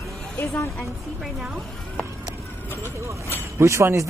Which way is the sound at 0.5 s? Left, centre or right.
Left.